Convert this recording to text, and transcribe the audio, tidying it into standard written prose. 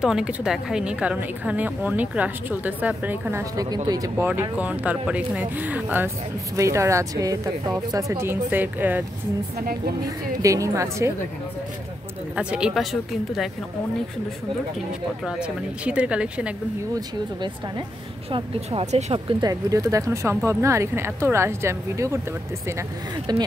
তো অনেক কিছু দেখাইনি, কারণ এখানে অনেক রাশ চলতেছে। আপনারা এখানে আসলে কিন্তু এই যে বডিকন, তারপরে এখানে সোয়েটার আছে, তারপর টপস আছে, জিন্স ডেনিম আছে। আচ্ছা, এই পাশেও কিন্তু দেখেন অনেক সুন্দর সুন্দর জিনিসপত্র আছে, মানে শীতের কালেকশন একদম হিউজ হিউজ ওয়েস্টার্নে সব কিছু আছে। সব কিন্তু এক ভিডিও তো দেখানো সম্ভব না, আর এখানে এত রাশ যে আমি ভিডিও করতে পারতেছি না। তো আমি